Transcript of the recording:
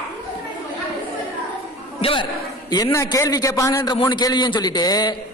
இங்க பாரு, என்ன கேள்வி கேட்பாங்கன்ற 3 கேள்வியும் சொல்லிட்டு.